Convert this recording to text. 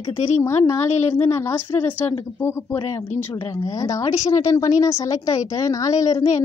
தெரியுமா, நாளையிலேருந்து நான் லாஸ்ட் ரெஸ்டாரண்ட்டுக்கு போக போகிறேன் அப்படின்னு சொல்கிறாங்க. அந்த ஆடிஷன் அட்டன் பண்ணி நான் செலக்ட் ஆகிட்டேன், நாளையிலேருந்து.